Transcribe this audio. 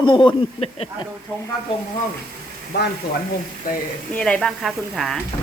มูล ดูชมครับชมห้องบ้านสวนโฮมสเตย์ มีอะไรบ้างคะคุณขา?